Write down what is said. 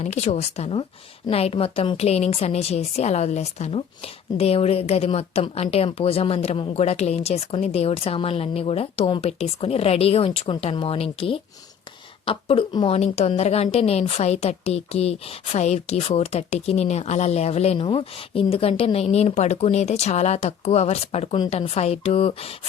చూస్తాను. నైట్ మొత్తం క్లీనింగ్స్ అన్నీ చేసి అలా వదిలేస్తాను. దేవుడి గది మొత్తం అంటే పూజా మందిరం కూడా క్లీన్ చేసుకొని దేవుడి సామాన్లు అన్నీ కూడా తోమ పెట్టేసుకొని రెడీగా ఉంచుకుంటాను మార్నింగ్కి. అప్పుడు మార్నింగ్ తొందరగా అంటే నేను 5:30కి, 5కి, 4:30కి నేను అలా లేవలేను. ఎందుకంటే నేను పడుకునేదే చాలా తక్కువ అవర్స్ పడుకుంటాను, 5 to